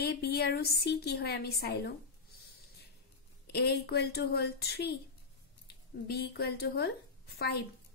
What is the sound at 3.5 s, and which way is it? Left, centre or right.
A woman's voice, left.